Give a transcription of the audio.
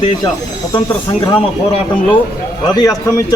దేశ స్వతంత్ర సంగ్రామ పోరాటంలో రవి అస్తమించ.